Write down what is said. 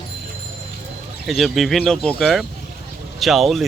এই যে বিভিন্ন প্রকার চাউল।